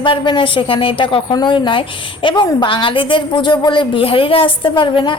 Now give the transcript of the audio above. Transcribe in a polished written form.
পারবে না সেখানে, এটা কখনোই নয়। এবং বাঙালিদের পুজো বলে বিহারিরা আসতে পারবে না।